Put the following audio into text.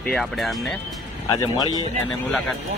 તે આપણે અમને આજે મળીએ અને મુલાકાત.